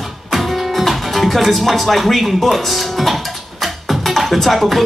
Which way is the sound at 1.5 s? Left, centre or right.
Centre.